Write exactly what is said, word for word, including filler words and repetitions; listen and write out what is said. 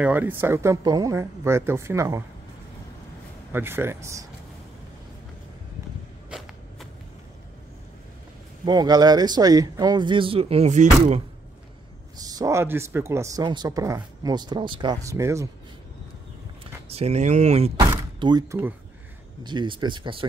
E sai o tampão, né? Vai até o final, ó. A diferença. Bom, galera, é isso aí. É um, viso, um vídeo só de especulação, só pra mostrar os carros mesmo. Sem nenhum intuito de especificações.